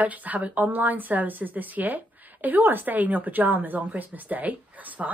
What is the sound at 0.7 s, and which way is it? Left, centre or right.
A woman's voice, right.